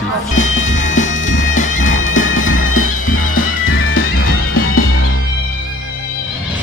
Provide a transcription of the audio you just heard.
(no speech)